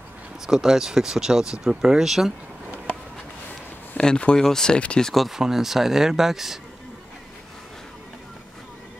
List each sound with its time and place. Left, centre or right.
0.5 s speech: centre
4.0 s speech: centre
4.7 s speech: left
5.0 s speech: centre